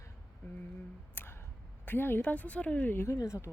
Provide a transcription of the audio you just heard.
그냥 일반 소설을 읽으면서도.